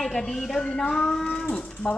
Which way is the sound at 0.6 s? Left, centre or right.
Centre.